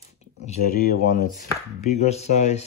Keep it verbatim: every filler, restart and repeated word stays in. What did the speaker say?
The rear one is bigger size.